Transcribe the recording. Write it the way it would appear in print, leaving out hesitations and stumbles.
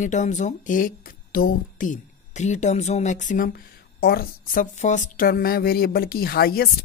Terms हो, 1 2 3, 3 terms हो maximum, और सब फर्स्ट टर्म है वेरिएबल की हाईएस्ट।